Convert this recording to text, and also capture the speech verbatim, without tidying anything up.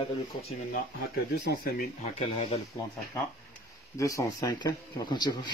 هذا le côté منا هكا مئتين وخمسة هكا لهذا ال plante هكا مئتين وخمسة كما كنتم تشوفوا.